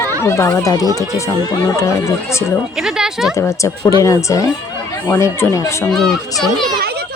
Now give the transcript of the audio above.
ওর বাবা দাঁড়িয়ে থেকে সম্পূর্ণটা দেখছিল যাতে বাচ্চা পড়ে না যায়। অনেকজন একসঙ্গে উঠছে।